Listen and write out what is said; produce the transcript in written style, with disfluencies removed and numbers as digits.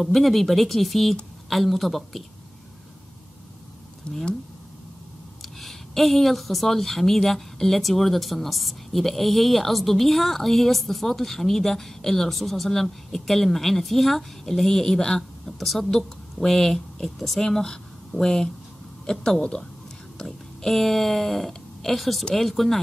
ربنا بيبارك لي فيه المتبقي. تمام. إيه هي الخصال الحميدة التي وردت في النص؟ يبقى إيه هي قصده بيها؟ إيه هي الصفات الحميدة اللي الرسول صلى الله عليه وسلم اتكلم معانا فيها، اللي هي إيه بقى؟ التصدق والتسامح والتواضع. طيب آخر سؤال كنا.